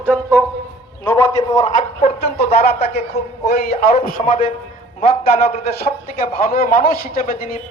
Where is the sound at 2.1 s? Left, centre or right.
Left.